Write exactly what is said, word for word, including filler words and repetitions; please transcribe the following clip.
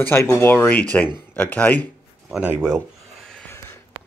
The table while we're eating, okay? I know you will.